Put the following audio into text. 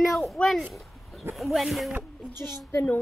No, when just the normal.